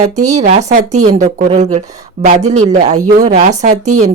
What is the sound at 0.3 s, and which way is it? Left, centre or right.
A woman's voice, right.